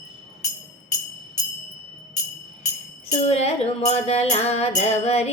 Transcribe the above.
ಸುರರು ಮೊದಲಾದವರಿ.